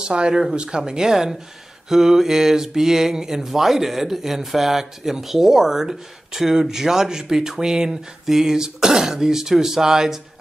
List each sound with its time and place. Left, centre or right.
0.0 s speech: right
0.3 s speech: centre
0.6 s speech: right